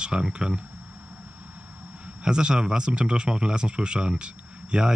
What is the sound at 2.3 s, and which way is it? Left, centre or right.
Speech, centre.